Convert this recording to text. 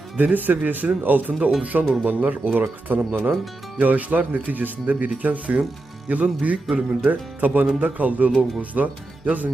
Deniz seviyesinin altında oluşan ormanlar olarak tanımlanan yağışlar neticesinde biriken suyun yılın büyük bölümünde tabanında kaldığı longozda yazın.